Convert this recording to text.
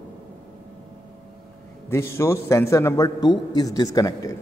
This shows sensor number 2 is disconnected.